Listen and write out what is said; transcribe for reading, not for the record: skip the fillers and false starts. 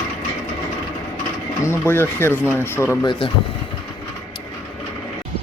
Ну, бо я хер знаю, що робити.